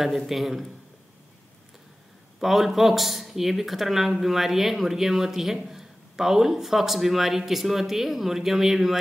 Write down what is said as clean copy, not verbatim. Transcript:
देते हैं। पाउल फॉक्स, ये भी खतरनाक बीमारी है, मुर्गियों में होती है। पाउल फॉक्स बीमारी किसमें होती है? मुर्गियों में ये बीमारी।